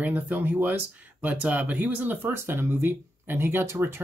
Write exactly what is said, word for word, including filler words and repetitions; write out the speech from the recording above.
In the film he was, but, uh, but he was in the first Venom movie, and he got to return.